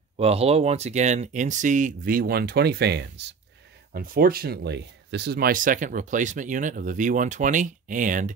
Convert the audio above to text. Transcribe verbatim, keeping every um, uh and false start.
Well, hello once again, Einsy V one twenty fans. Unfortunately, this is my second replacement unit of the V one twenty, and